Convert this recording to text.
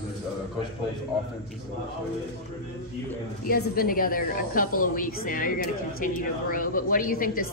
Coach Pope's offense and stuff. You guys have been together a couple of weeks now. You're going to continue to grow, but what do you think this